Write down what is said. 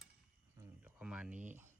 ก็ประมาณนี้